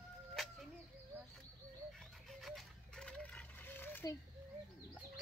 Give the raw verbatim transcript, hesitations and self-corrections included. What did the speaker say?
Sí, mire. Sí.